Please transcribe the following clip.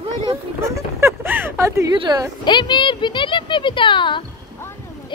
Böyle yapayım. Hadi yürü. Emir, binelim mi bir daha?